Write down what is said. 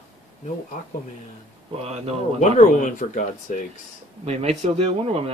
No Aquaman. Well, no Or Wonder Woman, for God's sakes. We might still do a Wonder Woman.